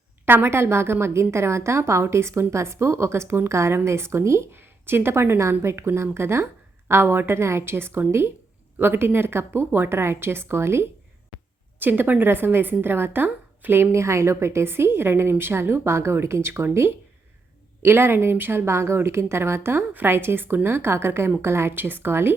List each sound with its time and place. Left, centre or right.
0.3 s a woman's voice: right
11.8 s a woman's voice: right
13.9 s a woman's voice: right